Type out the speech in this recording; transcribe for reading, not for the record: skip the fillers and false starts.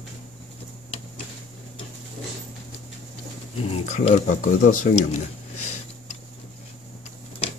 컬러를 바꿔도 소용이 없네.